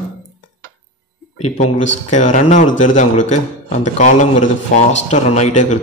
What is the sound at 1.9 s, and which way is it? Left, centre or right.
A man's voice, left.